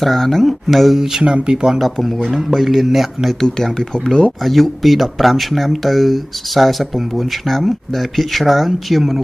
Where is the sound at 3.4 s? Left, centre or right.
Centre.